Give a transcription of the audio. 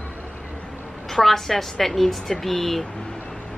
Process that needs to be.